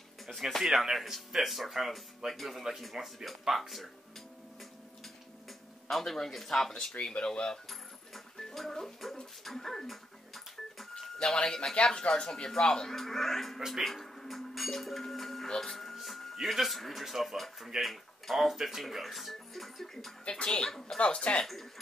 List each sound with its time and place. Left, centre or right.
0.6 s speech: centre
5.9 s speech: centre
7.7 s music: centre
11.4 s speech: centre
11.7 s speech: left
12.1 s speech: centre
13.7 s dishes: centre
15.4 s music: centre
15.7 s a sound: centre
16.4 s speech: centre
20.2 s speech: left
21.0 s speech: left